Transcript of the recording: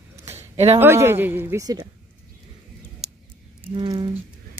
এটা ওই যে বিসিটা। হুম।